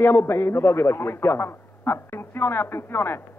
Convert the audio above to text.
Speriamo bene. Un po' di pazienza. Attenzione, attenzione.